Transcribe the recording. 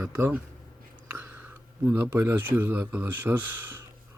Bunu da paylaşıyoruz arkadaşlar.